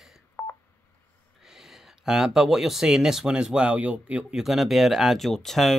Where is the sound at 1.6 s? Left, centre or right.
Centre; by 4.2 s right.